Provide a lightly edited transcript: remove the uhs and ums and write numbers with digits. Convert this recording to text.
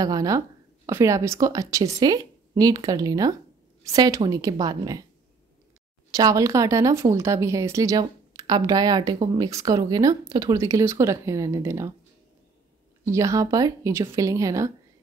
लगाना और फिर आप इसको अच्छे से नीट कर लेना सेट होने के बाद में। चावल का आटा ना फूलता भी है, इसलिए जब आप ड्राई आटे को मिक्स करोगे ना तो थोड़ी देर के लिए उसको रखने रहने देना। यहाँ पर ये जो फिलिंग है ना,